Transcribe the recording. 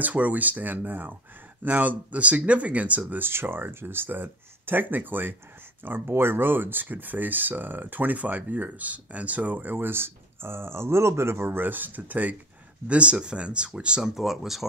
That's where we stand now. Now, the significance of this charge is that technically our boy Rhodes could face 25 years. And so it was a little bit of a risk to take this offense, which some thought was